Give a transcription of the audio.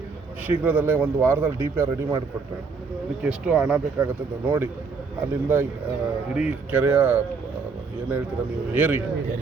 ಶೀಘ್ರದಲ್ಲೇ ಒಂದು ವಾರದಲ್ಲಿ DPR ready ಮಾಡಿಕೊಟ್ರೆ ಇದಕ್ಕೆ ಎಷ್ಟು ಹಣ ಬೇಕಾಗುತ್ತೆ ಅಂತ ನೋಡಿ, ಅಲ್ಲಿಂದ ಇಡೀ ಕೆರೆಯ ಏನು ಹೇಳ್ತೀರ ನೀವು ಏರಿ.